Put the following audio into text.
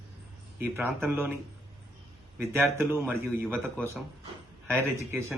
ఈ ప్రాంతంలోని విద్యార్థులు మరియు యువత కోసం హైయర్ ఎడ్యుకేషన్.